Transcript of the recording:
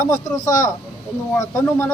ಗ್ರಾಮಸ್ಥರು ಸಹ ಒಂದು ತನು ಮನ.